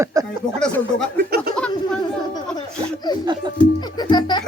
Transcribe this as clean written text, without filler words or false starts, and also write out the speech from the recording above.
काय बोकड्या सोलतो का?